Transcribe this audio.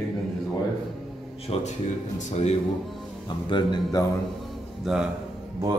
And his wife shot here in Sarajevo and burning down the